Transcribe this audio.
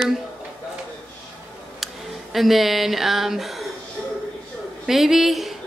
And then maybe